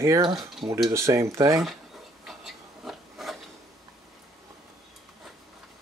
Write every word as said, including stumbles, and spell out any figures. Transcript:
Here, we'll do the same thing.